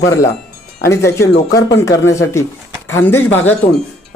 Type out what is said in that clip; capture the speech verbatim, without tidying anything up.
भरला आणि त्याचे लोकार्पण करण्यासाठी खानदेश भागातून.